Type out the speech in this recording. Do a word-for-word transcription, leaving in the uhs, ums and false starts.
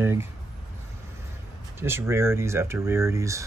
Just rarities after rarities.